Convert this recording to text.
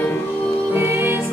Is